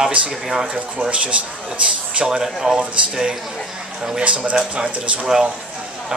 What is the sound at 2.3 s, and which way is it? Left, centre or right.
Speech, centre.